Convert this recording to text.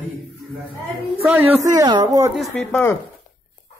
So you see, wow, these people.